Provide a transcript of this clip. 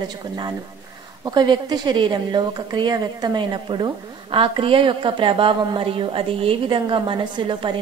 ఒక వ్యక్తి శరీరంలో ఒక క్రియ వ్యక్తమైనప్పుడు ఆ క్రియ యొక్క ప్రభావం మరియు అది ఏ విధంగా మనస్సులో.